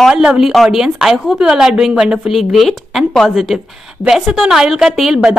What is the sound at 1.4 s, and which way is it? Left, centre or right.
Speech, centre.